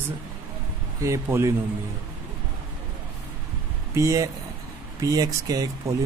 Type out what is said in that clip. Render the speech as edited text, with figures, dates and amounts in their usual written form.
A polynomial. P x क्या एक।